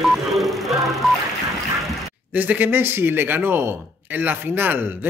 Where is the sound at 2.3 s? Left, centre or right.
Right.